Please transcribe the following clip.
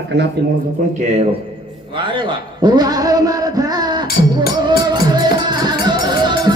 कनाती मळो जकोण केरो। वा रे वा। वा मारथा, ओ वा रे वा।